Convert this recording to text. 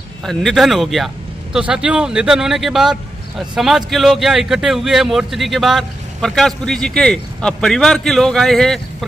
निधन हो गया। तो साथियों, निधन होने के बाद समाज के लोग यहाँ इकट्ठे हुए हैं। मोर्चरी के बाहर प्रकाशपुरी जी के परिवार के लोग आए हैं।